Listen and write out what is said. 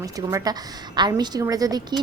মিষ্টি কুমড়াটা। আর মিষ্টি কুমড়া যদি কি